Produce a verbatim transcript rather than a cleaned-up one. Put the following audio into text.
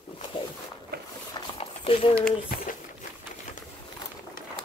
Okay. Scissors.